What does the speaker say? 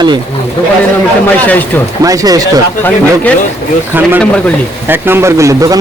দোকানের নাম হচ্ছে মাইশা স্টোর। মাইশা স্টোর, খান মার্কেট, খান 1 নম্বর গলি। 1 নম্বর গলি। দোকান।